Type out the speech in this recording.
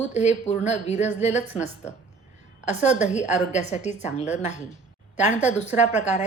दूध हे पूर्ण विरजलेलंच नसतं, असं दही आरोग्यासाठी चांगलं नाही. त्यानंतर दुसरा प्रकार आहे.